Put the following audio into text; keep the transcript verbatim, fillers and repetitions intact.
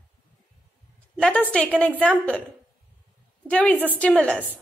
Let us take an example. There is a stimulus.